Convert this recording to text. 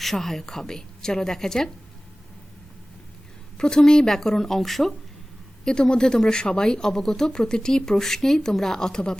সহায়ক হবে। চলো দেখা যাক। প্রথমেই ব্যাকরণ অংশ। ইতোমধ্যে তোমরা সবাই অবগত, প্রতিটি প্রশ্নেই তোমরা অথবা।